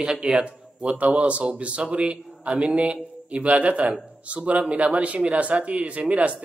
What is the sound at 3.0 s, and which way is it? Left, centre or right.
A man's voice, right.